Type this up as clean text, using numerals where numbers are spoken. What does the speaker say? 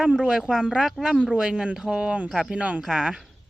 ร่ำรวยความรักร่ำรวยเงินทองค่ะพี่น้องค่ะ